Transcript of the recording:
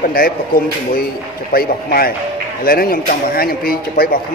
ប៉ុន្តែប្រគំជាមួយចាប៉ីរបស់ខ្មែរ។ ឥឡូវនេះខ្ញុំចង់បង្ហាញអំពីចាប៉ីរបស់